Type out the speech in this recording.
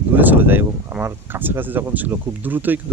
দূরে চলে যায় এবং আমার কাছাকাছি যখন ছিল খুব দ্রুতই কিন্তু।